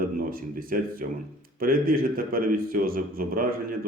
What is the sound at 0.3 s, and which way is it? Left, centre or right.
A man's voice, right.